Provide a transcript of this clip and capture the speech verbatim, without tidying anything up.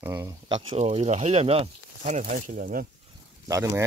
어, 약초 일을 하려면, 산에 다니시려면 나름의.